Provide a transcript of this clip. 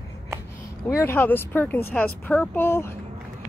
Weird how this Perkins has purple.